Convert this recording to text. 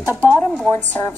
The bottom board serves